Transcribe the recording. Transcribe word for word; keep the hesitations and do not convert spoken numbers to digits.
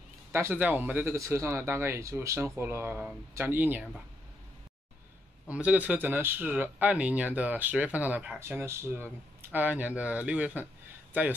但是在我们的这个车上呢，大概也就生活了将近一年吧。我们这个车子呢是二零年的十月份上的牌，现在是二二年的六月份，再有。